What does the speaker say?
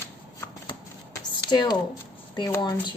Still, they want you.